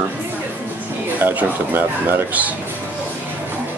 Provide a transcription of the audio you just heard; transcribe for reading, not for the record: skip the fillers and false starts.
Adjunct of Mathematics.